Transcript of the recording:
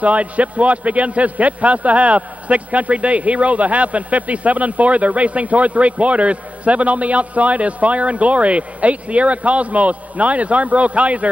Side, Ship's Watch begins his kick past the half. 6 Country Day Hero, the half, and 57-4. They're racing toward three quarters. 7 on the outside is Fire and Glory. 8 Sierra Cosmos. 9 is Armbro Kaiser.